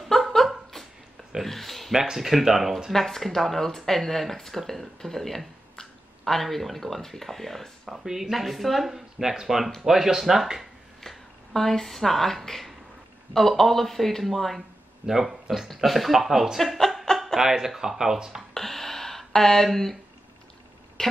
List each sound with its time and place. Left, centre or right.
0.1 s a sound: centre
1.4 s speech: centre
2.0 s speech: centre
2.9 s speech: centre
7.9 s speech: centre
8.3 s speech: centre
11.0 s speech: centre
15.0 s speech: centre
15.7 s speech: centre
17.1 s a sound: left
17.4 s speech: centre
18.5 s a sound: centre
21.0 s a sound: centre